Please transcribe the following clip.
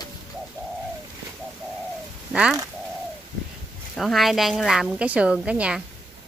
Đó. Cậu hai đang làm cái sườn cả nhà.